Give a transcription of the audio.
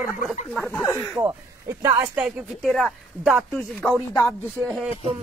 Brush मारना सीखो। इतना अच्छा है क्योंकि तेरा दांत तुझ गौरी दांत जैसे है, तुम।